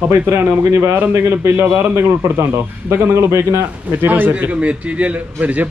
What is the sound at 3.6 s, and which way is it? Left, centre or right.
Speech, right.